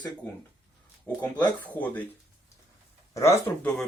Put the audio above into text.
Секунд. У комплект входить раструб до.